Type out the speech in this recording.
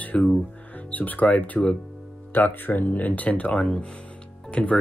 Who subscribe to a doctrine intent on converting.